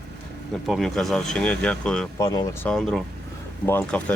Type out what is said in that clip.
Не пам'ятаю, казав чи ні. Дякую пану Олександру. Банк.